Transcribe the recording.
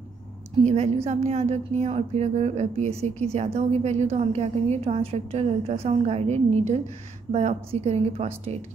ये वैल्यूज़ आपने याद रखनी है। और फिर अगर PSA की ज़्यादा होगी वैल्यू तो हम क्या करेंगे, transrectal ultrasound guided needle biopsy करेंगे प्रोस्टेट की।